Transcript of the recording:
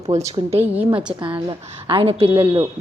పోల్చుకుంటే ఈ మధ్యకాలంలో ఆయన పిల్లల్లో.